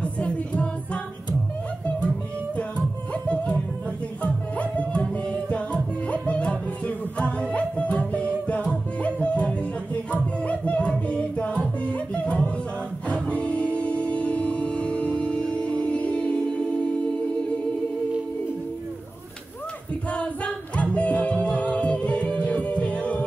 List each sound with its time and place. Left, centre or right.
0.0 s music: left
3.1 s music: centre
20.1 s music: left